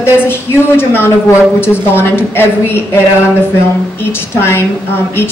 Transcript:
There's a huge amount of work which has gone into every era in the film, each time, each.